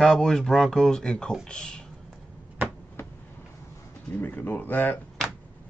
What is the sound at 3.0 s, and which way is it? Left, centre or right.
Vehicle, left.